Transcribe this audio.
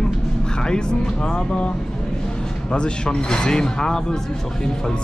Preisen, aber was ich schon gesehen habe, sieht es auf jeden Fall